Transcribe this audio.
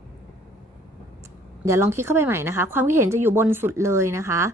เดี๋ยวลองคลิกเข้าไปใหม่นะคะ ความคิดเห็นจะอยู่บนสุดเลยนะคะ